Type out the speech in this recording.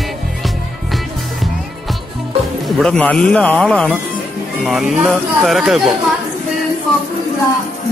ഇവിടെ നല്ല ആളാണ്, നല്ല തിരക്കാ ഇപ്പൊ.